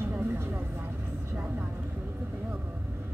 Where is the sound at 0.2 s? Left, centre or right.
Right.